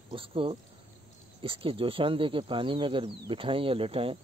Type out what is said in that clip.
उसको इसके जोशांदे के पानी में अगर बिठाएं या लेटाएं।